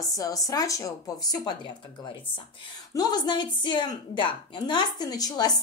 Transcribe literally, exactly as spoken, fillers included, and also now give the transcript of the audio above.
Срач, все подряд, как говорится. Но, вы знаете, да, Настя начала.